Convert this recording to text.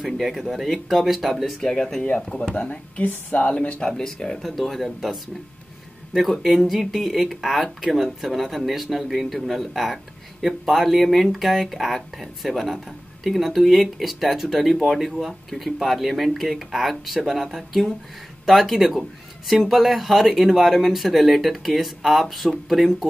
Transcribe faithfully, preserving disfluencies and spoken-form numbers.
India के द्वारा। ये कब एस्टैब्लिश किया गया था ये आपको बताना है, किस साल में एस्टैब्लिश किया गया था, दो हज़ार दस में। देखो एनजीटी एक एक्ट के मदद से बना था, national green tribunal act, ये पार्लियामेंट का एक एक्ट है से बना था, ठीक है ना। तो ये एक स्टैट्यूटरी बॉडी हुआ क्योंकि पार्लियामेंट के एक एक्ट से बना था। क्यों? ताकि देखो सिंपल है, हर इन्वायरमेंट से रिलेटेड केस आप सुप्रीम कोर्ट।